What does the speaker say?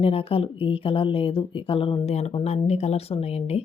అన్ని రకాలు, ఈ కలర్ లేదు ఈ కలర్ ఉంది అనుకున్న అన్ని కలర్స్ ఉన్నాయండి.